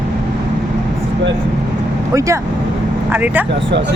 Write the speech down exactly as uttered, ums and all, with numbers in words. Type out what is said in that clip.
ওইটা আর এটা। চারশো আশি।